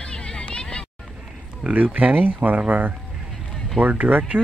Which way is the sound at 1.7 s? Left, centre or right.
Right.